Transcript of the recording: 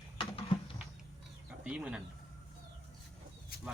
กับตีมือนั่น